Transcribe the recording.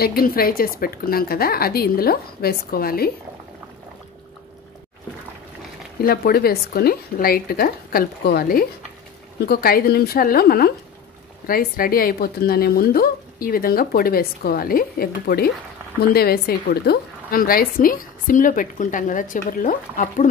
ఎగ్ని fry చేసి పెట్టుకున్నాం కదా, అది ఇందులో వేసుకోవాలి. ఇలా పొడి వేసుకొని లైట్గా కలుపుకోవాలి. ఇంకొక 5 నిమిషాల్లో మనం రైస్ రెడీ అయిపోతుందనే ముందు ఈ విధంగా పొడి వేసుకోవాలి. ఎగ్ పొడి ముందే వేసేయకూడదు. మనం రైస్ని సిమ్లో పెట్టుకుంటాం కదా చివరిలో, అప్పుడు.